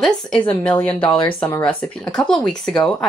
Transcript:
This is $1 million summer recipe. A couple of weeks ago, I